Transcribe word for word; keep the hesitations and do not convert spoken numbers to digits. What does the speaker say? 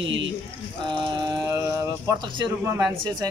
प्रत्यक्ष रूपमा मान्छे चाहिँ।